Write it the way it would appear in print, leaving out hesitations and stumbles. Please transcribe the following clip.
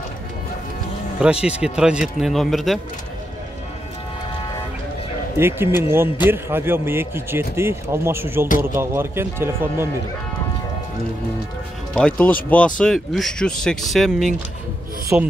Российский транзитный номерде. 2011, объему 2,7, алмашуу жолдору дагы бар экен, телефон номери. Айтылыш баасы 380 000 сом.